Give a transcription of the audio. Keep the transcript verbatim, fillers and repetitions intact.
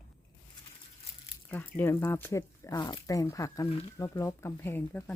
ค่ะเดี๋ยวมาเพชรอ่าแปลงผักกันรอบๆกำแพงก็กัน